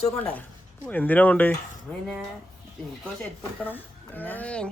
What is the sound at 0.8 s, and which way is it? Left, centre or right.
Speech, centre.